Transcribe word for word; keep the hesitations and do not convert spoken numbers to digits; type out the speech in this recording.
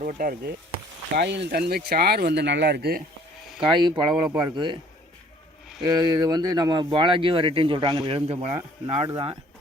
கருவட்டாக இருக்குது. காயின் தன்மை சாறு வந்து நல்லா இருக்குது. காய் பளபளப்பாக இருக்குது. இது வந்து நம்ம பாலாஜி வெரைட்டின்னு சொல்கிறாங்க. எலுமிச்சம்பழம் நாடு தான்.